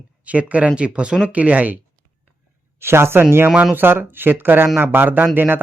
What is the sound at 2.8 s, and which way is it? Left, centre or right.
Speech, right.